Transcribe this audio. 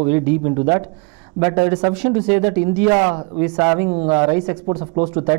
Very deep into that, but it is sufficient to say that India is having rice exports of close to